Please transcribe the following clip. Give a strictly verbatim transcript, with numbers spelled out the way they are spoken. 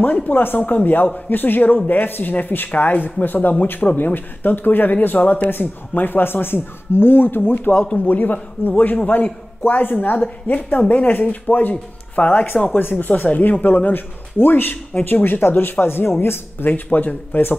Manipulação cambial, isso gerou déficits, né, fiscais e começou a dar muitos problemas, tanto que hoje a Venezuela tem assim, uma inflação assim, muito, muito alta, um bolívar hoje não vale quase nada, e ele também, né, a gente pode falar que isso é uma coisa assim do socialismo, pelo menos os antigos ditadores faziam isso, a gente pode fazer essa